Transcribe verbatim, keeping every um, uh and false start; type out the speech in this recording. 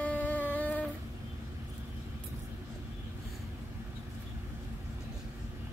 (no speech)